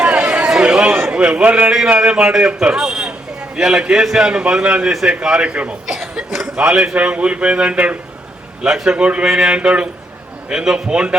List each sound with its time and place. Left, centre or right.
0.0 s chatter: right
1.0 s a man's voice: centre